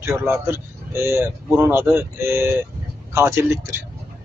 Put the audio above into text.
Tutuyorlardır. Bunun adı katilliktir.